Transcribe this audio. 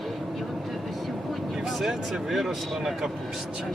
І от сьогодні І все це виросло на капусті.